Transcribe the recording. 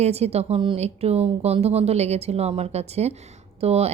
খেয়েছি তখন একটু গন্ধ গন্ধ লেগেছিল আমার কাছে। তো।